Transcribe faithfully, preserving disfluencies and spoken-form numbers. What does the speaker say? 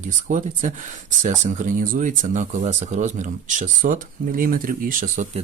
Сходиться, все синхронізується на колесах розміром шістсот міліметрів і шістсот п'ятдесят.